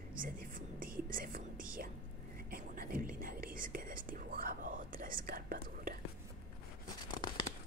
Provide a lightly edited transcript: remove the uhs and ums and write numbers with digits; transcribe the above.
Se fundían en una neblina gris que desdibujaba otra escarpadura.